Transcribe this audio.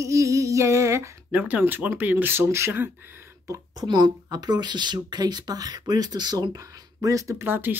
Yeah. No, I don't want to be in the sunshine. But come on, I brought the suitcase back. Where's the sun? Where's the bloody